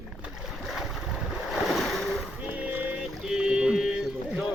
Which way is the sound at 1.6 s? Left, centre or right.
Centre.